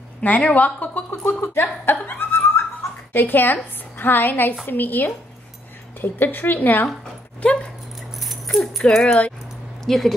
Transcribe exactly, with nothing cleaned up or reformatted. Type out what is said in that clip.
Niner, walk, walk, walk, walk, walk, walk. Jump, up, up, up, up, up. Shake hands. Hi, nice to meet you. Take the treat now. Jump. Good girl. You could